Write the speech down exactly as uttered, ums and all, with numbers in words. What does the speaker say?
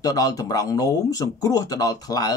ទៅដល់តម្រងនោម សង្គ្រោះទៅដល់ថ្លើ